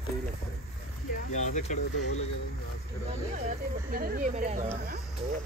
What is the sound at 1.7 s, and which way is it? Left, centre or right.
Speech, left.